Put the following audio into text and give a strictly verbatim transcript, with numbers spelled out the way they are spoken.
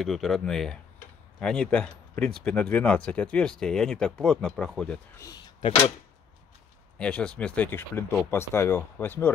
Идут родные. Они-то, в принципе, на двенадцать отверстий, и они так плотно проходят. Так вот, я сейчас вместо этих шплинтов поставил восьмерочку.